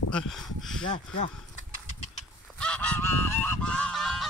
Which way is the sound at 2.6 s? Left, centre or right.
Centre.